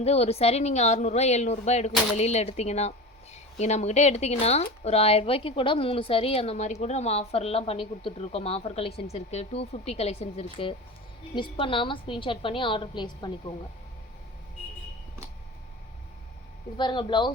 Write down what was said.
வந்து ஒரு சாரி நீங்கள் 600 ரூவா, 700 ரூபா எடுக்கணும் வெளியில் எடுத்தீங்கன்னா. இங்கே நம்மக்கிட்ட எடுத்தீங்கன்னா ஒரு 1000 ரூபாய்க்கு கூட மூணு சாரி அந்த மாதிரி கூட நம்ம ஆஃபர்லாம் பண்ணி கொடுத்துட்ருக்கோம். ஆஃபர் கலெக்ஷன்ஸ் இருக்குது, 250 கலெக்ஷன்ஸ் இருக்குது. மிஸ் பண்ணாமல் ஸ்க்ரீன்ஷாட் பண்ணி ஆர்டர் ப்ளேஸ் பண்ணிக்கோங்க. இது பாருங்கள், ப்ளவுஸ்.